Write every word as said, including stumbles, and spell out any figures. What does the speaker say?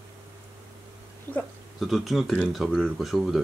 ほら。じゃあどっちが綺麗に食べれるか勝負だよ。